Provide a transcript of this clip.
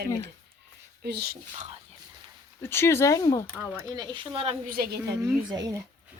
O'zi shunday baho. 300 ang bu. Ava, yine işilar ham 100'e ketadi, 100'e yine.